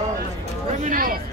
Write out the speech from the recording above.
Criminal.